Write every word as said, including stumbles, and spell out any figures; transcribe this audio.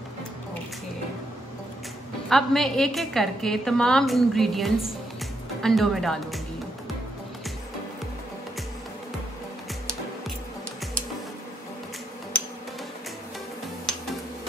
Okay, अब मैं एक एक करके तमाम इंग्रेडिएंट्स अंडों में डालूंगी।